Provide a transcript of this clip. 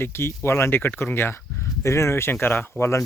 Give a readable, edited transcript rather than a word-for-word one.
की वलांडे कट करून घ्या, रिनोव्हेशन करा, वलांडे.